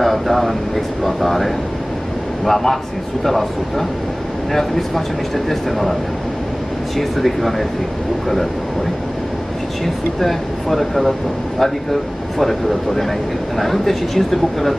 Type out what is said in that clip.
A da în exploatare, la maxim 100%, noi a trebuit să facem niște teste în Oradea. 500 de kilometri cu călători și 500 fără călători. Adică fără călători înainte și 500 cu călători.